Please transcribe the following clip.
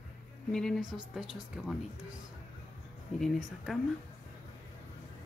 Miren esos techos qué bonitos. Miren esa cama.